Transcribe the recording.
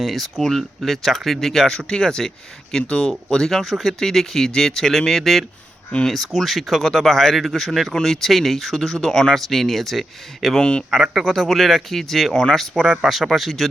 স্কুলের চাকরির দিকে আসো, ঠিক আছে, কিন্তু অধিকাংশ ক্ষেত্রেই দেখি যে ছেলে মেয়েদের স্কুল শিক্ষকতা বা হায়ার এডুকেশনের কোনো ইচ্ছেই নেই, শুধু শুধু অনার্স নিয়ে নিয়েছে। এবং আরেকটা কথা বলে রাখি যে অনার্স পড়ার পাশাপাশি যদি।